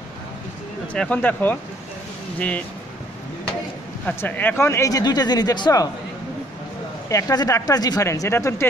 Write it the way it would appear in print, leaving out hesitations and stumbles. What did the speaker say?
আচ্ছা, এখন দেখো যে, আচ্ছা, এখন এই যে দুইটা জিনিস দেখছো, একটা হচ্ছে ডাক্টাস ডিফারেন্স, এটা তো।